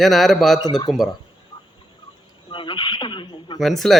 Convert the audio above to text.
ഞാൻ ആരെ ഭാഗത്ത് നിൽക്കും പറ? മനസ്സിലായി?